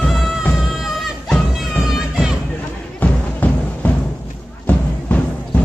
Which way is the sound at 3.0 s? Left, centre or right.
Centre.